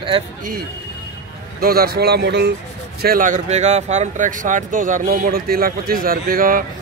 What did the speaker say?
FE 2016 model 6 lakh रुपए का। Farm track 60 2009 model 3,25,000 रुपये का।